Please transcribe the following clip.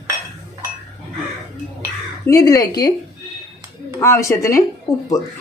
ഇനി ഇതിലേക്ക് ആവശ്യത്തിന് ഉപ്പ്.